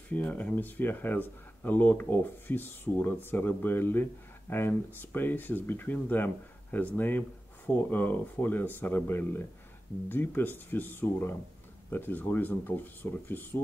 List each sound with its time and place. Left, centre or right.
0.1 s speech: centre